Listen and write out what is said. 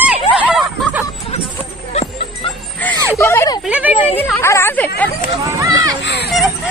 ले बैठ, ले बैठ, आराम से।